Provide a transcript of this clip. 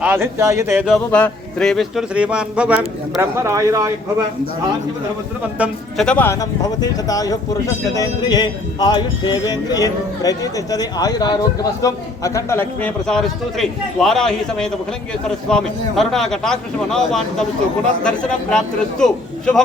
ఆదిత్యాయ తేజో భవ శ్రీ విష్ణు శ్రీమాన్ భవ బ్రహ్మరాయురాయ భవ ధాన్యమధర్మశ్రవంతం శతమానం భవతి శతాయు పురుష శతేంద్రియే ఆయుష్యేవేంద్రియే ప్రతిష్టతి ఆయురారోగ్యమస్తు. అఖండ లక్ష్మీ ప్రసారిస్తు శ్రీ వారాహి సమేత ముఖలింగేశ్వర స్వామి కరుణా కటాక్ష మనోవాంఛితమస్తు పునర్దర్శన ప్రాప్తిరస్తు. శుభం.